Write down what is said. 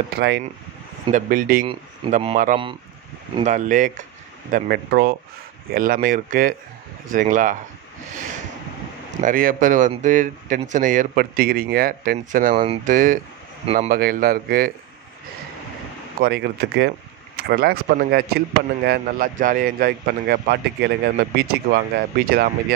Train, இந்த building, இந்த மரம், இந்த லேக், இந்த மெட்ரோ எல்லாமே இருக்குது, சரிங்களா? நிறைய பேர் வந்து டென்ஷனை ஏற்படுத்திக்கிறீங்க. டென்ஷனை வந்து நம்ம கையில் தான் இருக்குது குறைக்கிறதுக்கு. ரிலாக்ஸ் பண்ணுங்கள், சில் பண்ணுங்கள், நல்லா ஜாலியாக என்ஜாய் பண்ணுங்கள், பாட்டு கேளுங்க. இந்த மாதிரி பீச்சுக்கு வாங்க, பீச்சில் அமைதியாக.